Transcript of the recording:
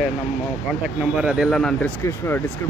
ನಮ್ಮ contact number ಅದೆಲ್ಲ ನಾನು.